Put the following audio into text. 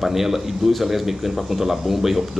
Panela e dois relés mecânicos para controlar bomba e.